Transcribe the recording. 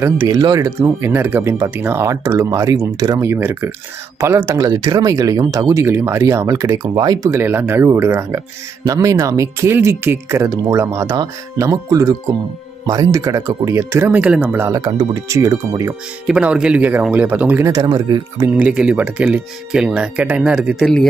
எல்லாரிடத்திலும் என்ன இருக்குது அப்படின்னு பார்த்தீங்கன்னா ஆற்றலும் அறிவும் திறமையும் இருக்குது. பலர் தங்களது திறமைகளையும் தகுதிகளையும் அறியாமல் கிடைக்கும் வாய்ப்புகளை எல்லாம் நழுவ விடுகிறாங்க. நம்மை நாமே கேள்வி கேட்கறது மூலமாக தான் நமக்குள் இருக்கும் மறைந்து கிடக்கக்கூடிய திறமைகளை நம்மளால் கண்டுபிடிச்சி எடுக்க முடியும். இப்போ நான் ஒரு கேள்வி கேட்குறேன் உங்களே பார்த்து, உங்களுக்கு என்ன திறமை இருக்குது அப்படின்னு நீங்களே கேள்விப்பட்ட கேள்வி கேளுங்களேன். கேட்டால் என்ன இருக்குது தெரியலையே.